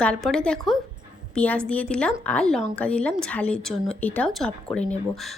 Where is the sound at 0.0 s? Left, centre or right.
Centre.